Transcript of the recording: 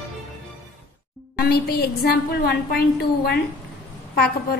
நம்ம இப்போ எக்ஸாம்பிள் 1.21 பார்க்க போகிறோம்.